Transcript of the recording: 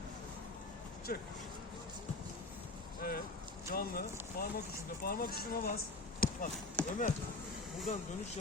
Çık. Evet. Canlı. Parmak ucunda. Parmak ucuna bas. Bak Ömer. Buradan dönüş.